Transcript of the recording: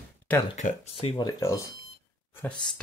Delicate, see what it does. Press.